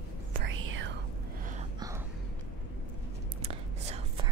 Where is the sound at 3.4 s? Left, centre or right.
Centre.